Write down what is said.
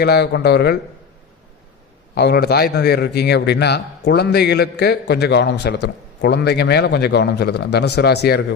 கொண்டவர்கள் அவங்களோட தாய் தந்தையர் இருக்கீங்க அப்படின்னா குழந்தைகளுக்கு கொஞ்சம் கவனம் செலுத்தணும். குழந்தைங்க மேலே கொஞ்சம் கவனம் செலுத்தணும். தனுசு ராசியாக இருக்க.